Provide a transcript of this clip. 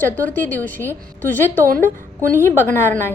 चतुर्थी दिवशी तुझे तोंड कुणीही बघणार नाही.